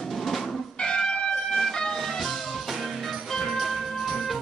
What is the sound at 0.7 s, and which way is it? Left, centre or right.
Music, left.